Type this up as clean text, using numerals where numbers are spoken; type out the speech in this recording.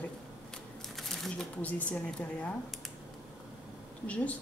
Je vais le poser ici à l'intérieur. Tout juste.